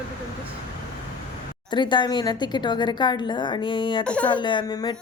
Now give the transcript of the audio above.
तर इथं आम्ही ना तिकीट वगैरे काढलं आणि आता चाललोय आम्ही.